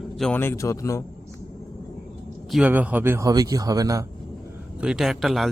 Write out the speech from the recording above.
যে অনেক যত্ন, কীভাবে হবে, হবে কি হবে না। তো এটা একটা লাল।